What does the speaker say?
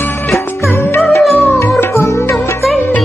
കണ്ണുള്ളോർക്കൊന്നും.